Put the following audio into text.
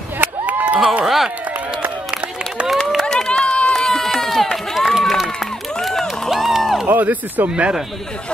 All right. Oh, this is so meta.